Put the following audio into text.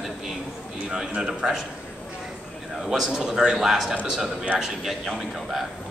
It being, you know, in a depression. You know, it wasn't until the very last episode that we actually get Yomiko back.